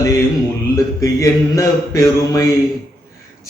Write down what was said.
முல்லுக்கு என்ன பெருமை.